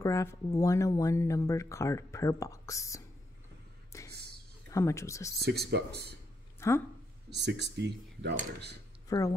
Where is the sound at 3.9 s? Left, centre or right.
Centre.